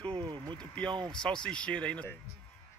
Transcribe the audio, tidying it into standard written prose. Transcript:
Muito peão salsicheiro aí, né?